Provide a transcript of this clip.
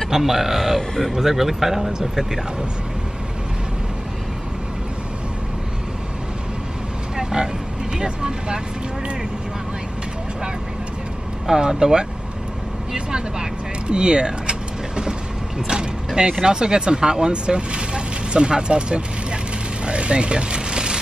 I'm like, was it really $5 or $50? Did you just want the box that you ordered, or did you want like the power burrito too? The what? You just want the box, right? Yeah. Yeah. Can tell me. And can I also get some hot ones too? What? Some hot sauce too? Yeah. All right, thank you.